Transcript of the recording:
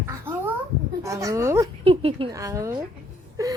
आहो. आहो.